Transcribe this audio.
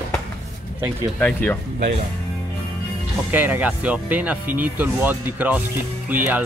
Thank you. Thank you. Bye bye. Ok ragazzi, ho appena finito il WOD di CrossFit qui al